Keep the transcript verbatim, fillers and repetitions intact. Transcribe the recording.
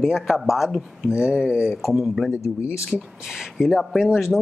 Bem acabado, né, como um blended whisky. Ele apenas não